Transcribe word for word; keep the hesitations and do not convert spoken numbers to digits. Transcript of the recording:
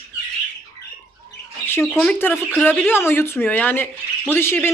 Şimdi komik tarafı kırabiliyor ama yutmuyor. Yani bu dişiyi benim